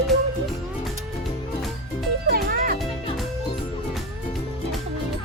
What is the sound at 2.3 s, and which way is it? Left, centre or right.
Music, right.